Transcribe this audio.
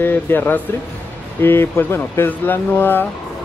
De arrastre. Y pues bueno, Tesla no da.